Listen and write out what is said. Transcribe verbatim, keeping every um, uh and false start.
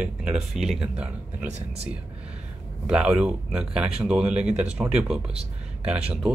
നിങ്ങളുടെ ഫീലിംഗ് എന്താണ് നിങ്ങൾ സെൻസ് ചെയ്യുക. ബ്ലാ ഒരു നിങ്ങൾക്ക് connection തോന്നില്ലെങ്കിൽ that is not your purpose. Connection.